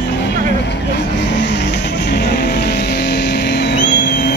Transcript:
(no speech)